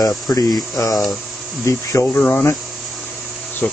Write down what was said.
A pretty deep shoulder on it, so.